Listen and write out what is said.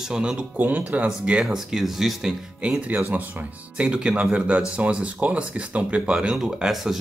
Posicionando contra as guerras que existem entre as nações. Sendo que, na verdade, são as escolas que estão preparando essas